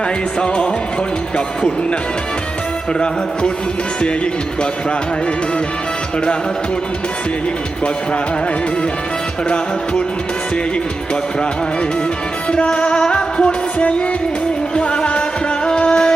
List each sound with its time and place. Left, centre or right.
0.3 s music: left
12.5 s music: left
14.8 s music: left